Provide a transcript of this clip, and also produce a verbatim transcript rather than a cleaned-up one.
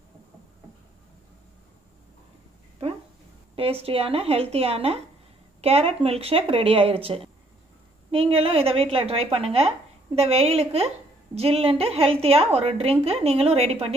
இப்போ டேஸ்டியான ஹெல்த்தியான carrot milk shake ready ஆயிருச்சு. நீங்களும் இதை வீட்டில் ட்ரை பண்ணுங்கள். இந்த வெயிலுக்கு ஜில்லுன்ட்டு ஹெல்த்தியாக ஒரு ட்ரிங்க்கு நீங்களும் ரெடி பண்ணி.